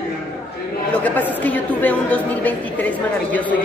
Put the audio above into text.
Lo que pasa es que yo tuve un 2023 maravilloso.